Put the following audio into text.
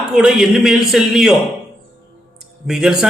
కూడా ఎన్ని మెయిల్స్ వెళ్ళినాయో మీకు తెలుసా?